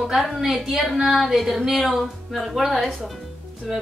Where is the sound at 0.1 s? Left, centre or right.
Centre.